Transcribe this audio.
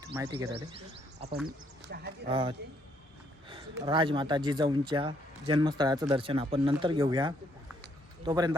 माहिती घेत आहे. आपण राजमाता जिजाऊंच्या जन्मस्थळाचं दर्शन आपण नंतर घेऊया. तोपर्यंत.